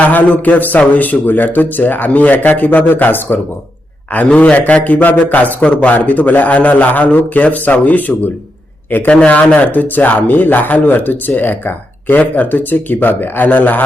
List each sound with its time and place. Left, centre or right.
0.0 s a man's voice: left
4.3 s a man's voice: centre